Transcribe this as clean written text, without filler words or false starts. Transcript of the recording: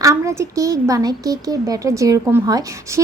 আমরা যে কেক বানাই, কেকের ব্যাটার যেরকম হয়।